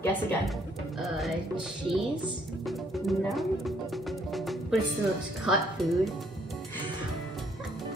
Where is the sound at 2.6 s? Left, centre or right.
Centre.